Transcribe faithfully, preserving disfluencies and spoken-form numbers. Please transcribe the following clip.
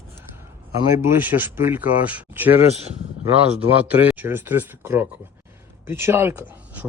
А найближча шпилька аж через раз, два, три, через триста кроків. Печалька. Що.